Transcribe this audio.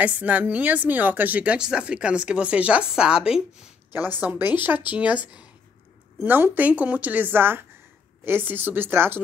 Mas nas minhas minhocas gigantes africanas, que vocês já sabem, que elas são bem chatinhas, não tem como utilizar esse substrato.